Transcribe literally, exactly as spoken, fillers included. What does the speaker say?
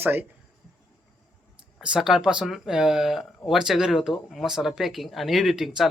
आहे. सकाळपासून अं, वरच्या घरी होतो, मसाला पॅकिंग आणि एडिटिंग चालू.